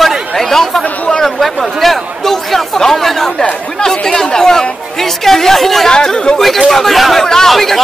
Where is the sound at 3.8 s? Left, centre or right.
Left; by 5.8 s centre.